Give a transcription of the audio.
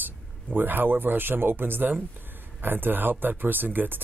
however Hashem opens them, and to help that person get